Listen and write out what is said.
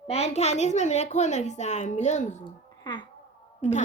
Ben kendi ismimi ne koymak isterim biliyor musun? Ha.